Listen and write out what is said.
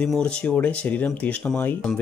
മൂർച്ചയോടെ ശരീരം തീക്ഷ്ണമായി.